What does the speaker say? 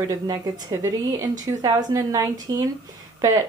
Of negativity in 2019, but